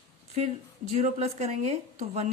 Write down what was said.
फिर 0 प्लस करेंगे तो 1।